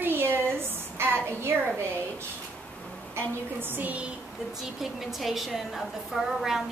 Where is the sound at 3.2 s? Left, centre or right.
Right.